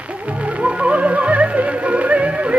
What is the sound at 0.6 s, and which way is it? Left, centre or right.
Music, right.